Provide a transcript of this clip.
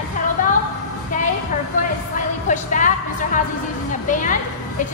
Kettlebell, okay, her foot is slightly pushed back. Mr. Hausey's using a band. It's